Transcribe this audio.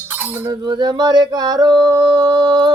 મને જોજે મારે કારો.